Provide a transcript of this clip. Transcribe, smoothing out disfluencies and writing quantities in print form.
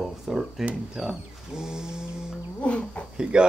13 times. He got